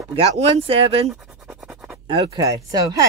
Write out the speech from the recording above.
We got 1 7. Okay, so hey.